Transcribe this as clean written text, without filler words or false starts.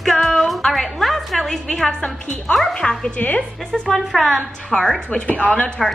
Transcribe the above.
Go. All right, last but not least, we have some PR packages. This is one from Tarte, which we all know Tarte.